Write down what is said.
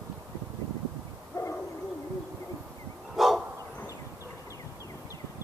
(no speech)